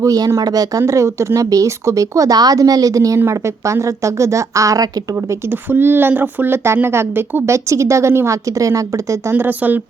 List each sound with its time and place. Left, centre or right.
0.0 s a woman's voice: right
5.3 s a woman's voice: right
9.3 s speech: right